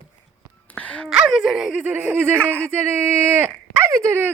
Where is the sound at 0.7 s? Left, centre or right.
Centre.